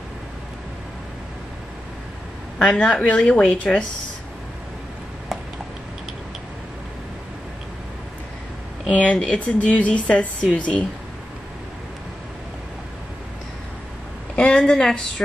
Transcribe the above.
I'm not really a waitress. And it's a doozy, says Susie. And an extra.